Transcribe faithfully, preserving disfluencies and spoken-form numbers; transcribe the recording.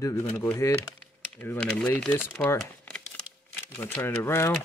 We're gonna go ahead and we're gonna lay this part. We're gonna turn it around.